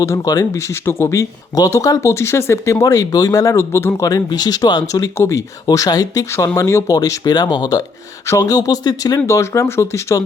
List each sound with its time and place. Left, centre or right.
0.0 s speech: left
0.6 s speech: left
2.0 s speech: left
2.8 s speech: left
3.6 s speech: left
4.0 s speech: left
5.1 s speech: left
6.6 s speech: left
6.9 s speech: left
9.2 s speech: left